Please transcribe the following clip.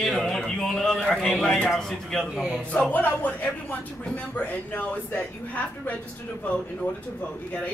end and you on the other. I can't allow y'all to sit together no more. So what I want everyone to remember and know is that you have to register to vote in order to vote. You got